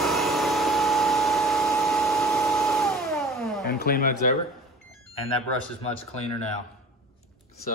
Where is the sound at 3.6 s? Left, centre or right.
Left.